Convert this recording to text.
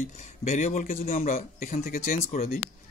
ভেরিয়েবলকে যদি আমরা এখান থেকে চেঞ্জ করে দিই।